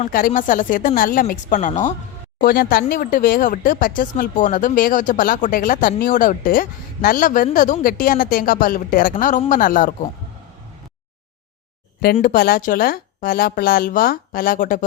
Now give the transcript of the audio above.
கறி மசாலா சேர்த்து நல்லா மிக்ஸ் பண்ணணும். கொஞ்சம் தண்ணி விட்டு வேக விட்டு பச்சை ஸ்மெல் போனதும் வேக வச்ச பலாக்கொட்டைகளை தண்ணியோடு விட்டு நல்லா வெந்ததும் கெட்டியான தேங்காய் பால் விட்டு இறக்குனா ரொம்ப நல்லாயிருக்கும். 2 பலாச்சொலை, பலாப்பழ அல்வா, பலாக்கொட்டை.